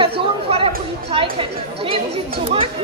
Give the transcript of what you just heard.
Personen vor der Polizeikette. Treten Sie zurück.